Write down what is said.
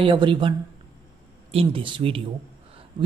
Hi everyone, in this video we